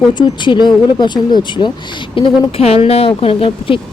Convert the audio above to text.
প্রচুর ছিল, ওগুলো পছন্দ হচ্ছিলো, কিন্তু কোনো খেলনা ওখানকার ঠিক।